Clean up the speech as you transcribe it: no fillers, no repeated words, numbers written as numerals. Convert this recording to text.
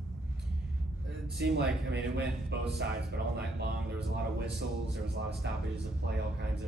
It seemed like, I mean, it went both sides, but all night long there was a lot of whistles, there was a lot of stoppages of play, all kinds of